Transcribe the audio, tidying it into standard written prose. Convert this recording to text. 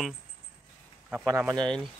Apa namanya ini?